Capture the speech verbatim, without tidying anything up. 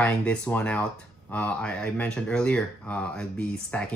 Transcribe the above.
Trying this one out. Uh, I, I mentioned earlier, uh, I'll be stacking.